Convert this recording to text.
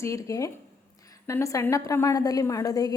ಜೀರಿಗೆ. ನಾನು ಸಣ್ಣ ಪ್ರಮಾಣದಲ್ಲಿ ಮಾಡೋದು ಹೇಗೆ.